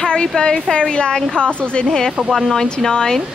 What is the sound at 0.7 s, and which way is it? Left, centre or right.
A woman's voice, left.